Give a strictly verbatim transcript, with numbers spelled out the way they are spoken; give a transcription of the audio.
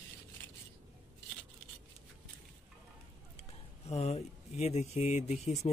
आ, ये देखिए देखिए इसमें।